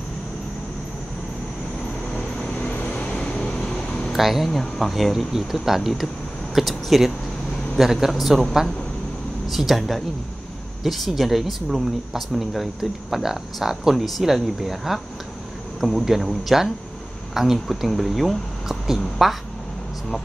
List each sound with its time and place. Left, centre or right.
2.6 s vehicle: left; by 4.1 s centre
4.1 s speech: centre
9.5 s speech: centre